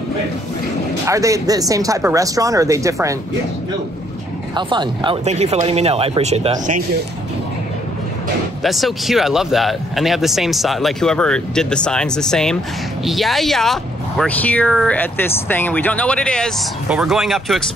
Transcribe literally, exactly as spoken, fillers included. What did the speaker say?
Are they the same type of restaurant or are they different? Yes, no. How fun. Oh, thank you for letting me know. I appreciate that. Thank you. That's so cute. I love that. And they have the same sign, like whoever did the signs the same. Yeah, yeah. We're here at this thing and we don't know what it is, but we're going up to explore.